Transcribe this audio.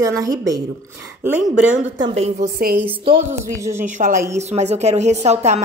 Ribeiro. Lembrando também vocês, todos os vídeos a gente fala isso, mas eu quero ressaltar.